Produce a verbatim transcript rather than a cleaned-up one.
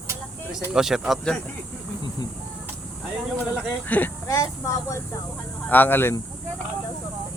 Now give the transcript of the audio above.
Oh, shout out dyan. Ayaw nyo malalaki? Res, bawal daw. Ang alin? Bawal daw soft.